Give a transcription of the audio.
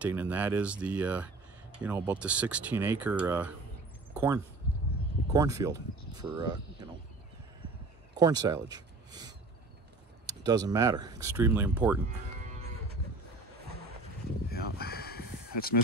And that is the, you know, about the 16-acre cornfield for, you know, corn silage. It doesn't matter. Extremely important. Yeah, that's Mr.